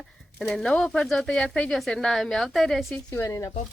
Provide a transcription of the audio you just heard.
અને નવો ફરજો તૈયાર થઈ ગયો છે. ના, અમે આવતા રહ્યા છીએ શિવાનીના પપ્પા.